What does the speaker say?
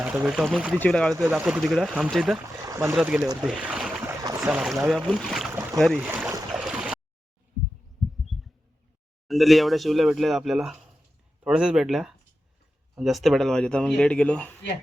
आता भेटू आपण किती शिवल्या गावात दाखवतो तिकडं आमच्या इथं बंदरात गेल्यावरती. चला आता जाऊया आपण घरी. मंडळी, एवढ्या शिवल्या भेटल्या आपल्याला, थोड्याशाच भेटल्या, जास्त भेटायला पाहिजे होता, मग लेट गेलो.